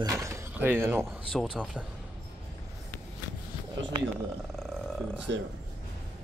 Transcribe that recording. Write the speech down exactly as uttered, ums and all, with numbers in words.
Clearly they're not sought after. Trust me up there. Uh, Serum.